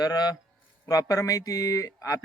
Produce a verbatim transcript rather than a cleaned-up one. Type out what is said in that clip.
तर प्रॉपर माहिती आप.